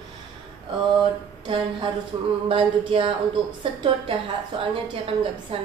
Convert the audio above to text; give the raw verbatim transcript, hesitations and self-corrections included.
Uh, dan harus membantu dia untuk sedot dahak, soalnya dia kan nggak bisa.